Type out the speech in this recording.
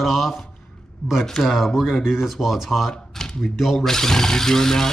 Off, but we're gonna do this while it's hot. We don't recommend you doing that.